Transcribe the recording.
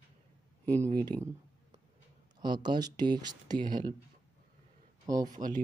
In wedding, Akash takes the help of Ali.